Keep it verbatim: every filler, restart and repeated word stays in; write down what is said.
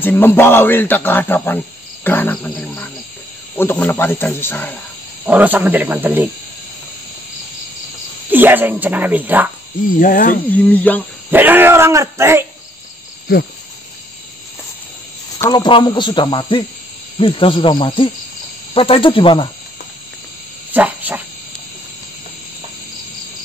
Membawa Wilda ke hadapan Ganang Kentring Manik untuk menepati janji saya. Ora usah mendelik-mendelik. Iya sing jenenge Wilda. Iya ya. Ini yang Ya ya orang ngerti. Ya. Kalau Pramuka sudah mati, Wilda sudah mati, peta itu di mana? Sah, sah.